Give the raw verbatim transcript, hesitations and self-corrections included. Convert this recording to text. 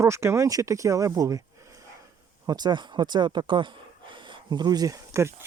Трошки менші такі, але були. Оце, оце отака, друзі,